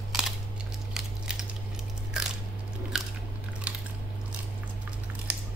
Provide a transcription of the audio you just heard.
(no speech)